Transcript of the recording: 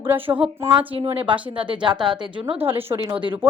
সহ 5 ইউনিয়নের বাসিন্দাদের যাতায়াতের জন্য ধলেশ্বরী নদীর উপর।